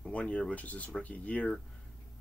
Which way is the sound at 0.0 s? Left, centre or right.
Centre.